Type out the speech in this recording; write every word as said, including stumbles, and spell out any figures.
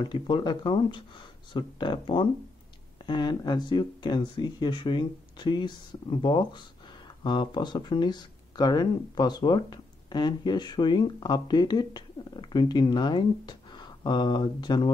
Multiple accounts. So tap on, and as you can see here showing three box. Uh, first option is current password, and here showing updated twenty-ninth uh, January.